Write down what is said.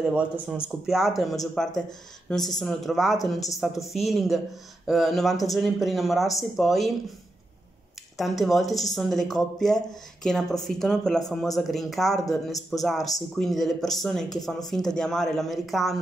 Delle volte sono scoppiate, la maggior parte non si sono trovate, non c'è stato feeling. 90 giorni per innamorarsi, poi tante volte ci sono delle coppie che ne approfittano per la famosa green card nel sposarsi, quindi delle persone che fanno finta di amare l'americano.